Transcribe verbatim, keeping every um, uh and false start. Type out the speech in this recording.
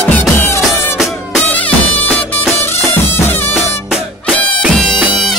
(no speech)